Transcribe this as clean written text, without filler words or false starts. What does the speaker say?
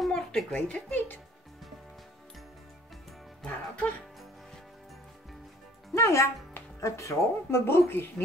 Gemorst, ik weet het niet. Water. Nou ja, het zal. Mijn broek is niet.